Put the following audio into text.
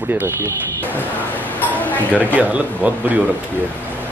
बढ़िया रहती है। घर की हालत बहुत बुरी हो रखी है।